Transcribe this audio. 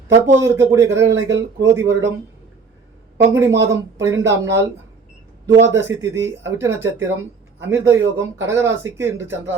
தற்போது இருக்கக்கூடிய கிரகநிலைகள் குரோதி வருடம் பங்குனி மாதம் 12ஆம் நாள், துவாதசி திதி, அவிட்ட நட்சத்திரம், அமிர்த யோகம், கடகராசிக்கு இன்று.